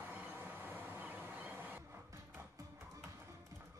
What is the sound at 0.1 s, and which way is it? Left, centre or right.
Vehicle, right.